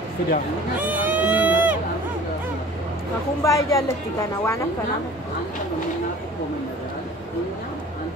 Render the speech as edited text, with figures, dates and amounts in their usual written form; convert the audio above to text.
Fida. Kakuun baay'ee jaallatti kana waan akkanaa.